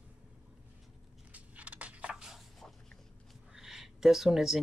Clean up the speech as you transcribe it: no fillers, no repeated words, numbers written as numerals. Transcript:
This one is in